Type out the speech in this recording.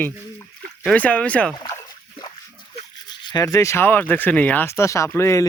এমনি। হ্যাঁ, যে সাহস দেখছো নি, আস্তা সাপ লই।